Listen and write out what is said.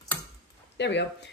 There we go.